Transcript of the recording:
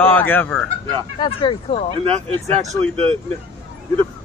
Dog ever. Yeah. That's very cool. And that it's actually you're the